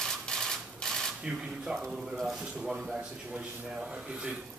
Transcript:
Hugh, can you talk a little bit about just the running back situation now? Is it